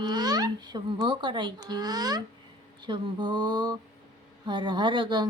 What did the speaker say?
शंभो करायची, शंभो, हर हर.